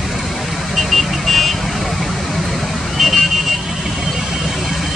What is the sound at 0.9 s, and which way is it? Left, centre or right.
Vehicle, centre.